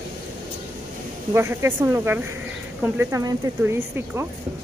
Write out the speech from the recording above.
Oaxaca es un lugar completamente turístico.